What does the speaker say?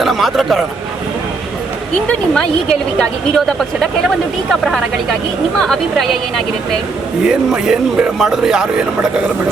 ಜನ ಮಾತ್ರ ಕಾರಣ. ಇಂದು ನಿಮ್ಮ ಈ ಗೆಲುವಿಗಾಗಿ ವಿರೋಧ ಪಕ್ಷದ ಕೆಲವೊಂದು ಟೀಕಾ ಪ್ರಹಾರಗಳಿಗಾಗಿ ನಿಮ್ಮ ಅಭಿಪ್ರಾಯ ಏನಾಗಿರುತ್ತೆ? ಏನು ಮಾಡಿದ್ರು ಯಾರು ಏನು ಮಾಡೋಕ್ಕಾಗಲ್ಲ ಮೇಡಮ್.